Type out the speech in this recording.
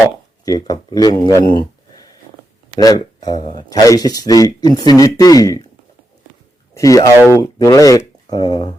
เกี่ยวกับเรื่องเงิน และ ใช้ทฤษฎี infinity ที่เอาตัวเลข